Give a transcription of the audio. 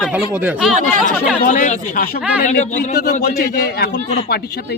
ভালো পদে আছে। শাসক দলের নেতৃত্ব তো বলছে যে এখন কোনো পার্টির সাথে।